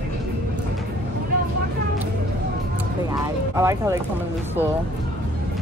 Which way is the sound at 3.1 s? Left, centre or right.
Centre.